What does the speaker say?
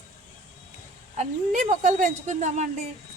అన్ని మొక్కలు పెంచుకుందామండి.